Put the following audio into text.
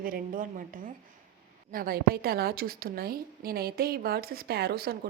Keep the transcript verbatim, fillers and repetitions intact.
ఇవి రెండు అనమాట. నా వైపు అయితే అలా చూస్తున్నాయి. నేనైతే ఈ బర్డ్స్ స్పారోస్ అనుకుంటున్నాను.